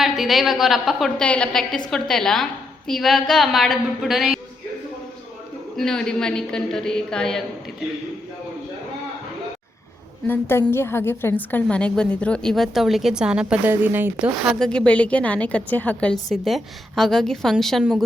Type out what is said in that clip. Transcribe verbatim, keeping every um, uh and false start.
ಮಾಡ್ತಿದ್ದೆ. ಇವಾಗ ಅವ್ರ ಅಪ್ಪ ಕೊಡ್ತಾ ಇಲ್ಲ, ಪ್ರಾಕ್ಟೀಸ್ ಕೊಡ್ತಾ ಇಲ್ಲ. ಇವಾಗ ಮಾಡೋದು ಬಿಟ್ಬಿಡೋಣ. ನೋಡಿ, ಮಣಿಕಂಠರಿ ಗಾಯ ಆಗ್ಬಿಟ್ಟಿದೆ. ನನ್ನ ತಂಗಿ ಹಾಗೆ ಫ್ರೆಂಡ್ಸ್ಗಳು ಮನೆಗೆ ಬಂದಿದ್ದರು. ಇವತ್ತು ಅವಳಿಗೆ ಜಾನಪದ ದಿನ ಇತ್ತು. ಹಾಗಾಗಿ ಬೆಳಿಗ್ಗೆ ನಾನೇ ಕಚ್ಚೆ ಹಾಕಿ ಕಳಿಸಿದ್ದೆ. ಹಾಗಾಗಿ ಫಂಕ್ಷನ್ ಮುಗಿಸ್.